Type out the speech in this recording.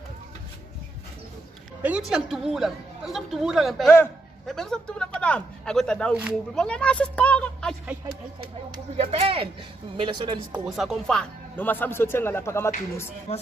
Bengithi ngiyamdubula. Bengizomdubula ngempela. Bengizomdubula mfana wami. Akodwa nawe umubi. Mongenaso isigqoko. Hayi hayi hayi hayi hayi, umubi ngempela. Kumele sona isigqoko sakho mfana. Noma sami sothenga lapha kaMadunusi.